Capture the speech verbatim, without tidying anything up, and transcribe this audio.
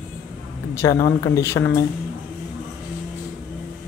Genuine condition में।